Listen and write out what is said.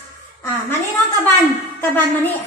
มานี่น้องกระบันกระบันมานี่